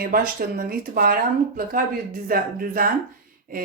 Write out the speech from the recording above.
Başladığından itibaren mutlaka bir düzen,